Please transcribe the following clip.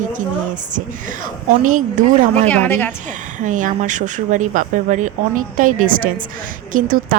কী নিয়ে এসছে। অনেক দূর আমার বাড়ি, আমার শ্বশুর বাড়ি বাপের বাড়ি অনেকটাই ডিস্টেন্স, কিন্তু।